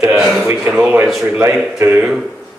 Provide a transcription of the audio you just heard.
We can always relate to.